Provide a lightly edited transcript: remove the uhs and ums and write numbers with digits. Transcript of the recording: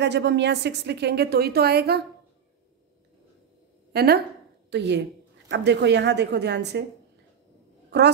जब हम यहाँ 6 लिखेंगे तो ही तो आएगा, है ना। तो ये अब देखो, यहाँ देखो ध्यान से, क्रॉस।